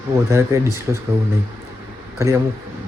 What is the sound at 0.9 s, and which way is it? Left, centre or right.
Speech, centre.